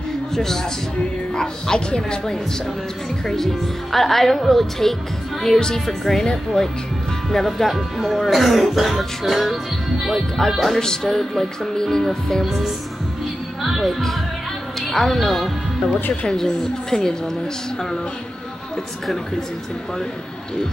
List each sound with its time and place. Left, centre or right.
0.3 s speech: centre
1.3 s music: centre
3.9 s a woman's voice: centre
5.9 s music: centre
7.3 s a woman's voice: centre
10.8 s music: centre
12.4 s a woman's voice: centre
16.3 s music: centre